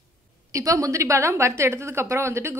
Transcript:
இப்போ முந்திரி பாதாம் வறுத்து எடுத்ததுக்கப்புறம் வந்துட்டு